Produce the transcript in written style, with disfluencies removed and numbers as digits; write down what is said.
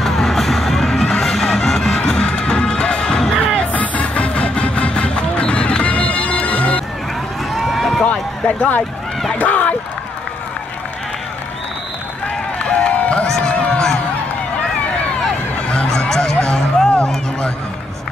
That guy, that guy, that guy! Pass is complete. That is a touchdown for the Vikings.